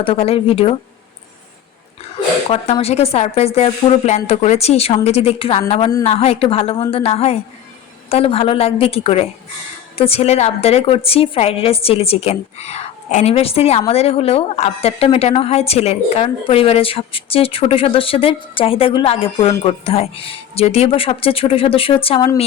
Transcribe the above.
গতকালের video. কর্তামশাইকে surprise দেওয়ার পুরো প্ল্যান তো করেছি, সঙ্গে যদি একটু রান্নাবান্না না হয়, একটু ভালো মন্দ না হয়, তাহলে ভালো লাগবে কি করে? তো ছেলের আবদারে করছি fried rice chilli chicken. Anniversary আমাদের হলেও আবদারটা মেটানো হয় ছেলের, কারণ পরিবারের সবচেয়ে ছোট সদস্যদের চাহিদাগুলো আগে পূরণ করতে হয়। যদিও বা সবচেয়ে ছোট সদস্য হচ্ছে আমার মেয়ে।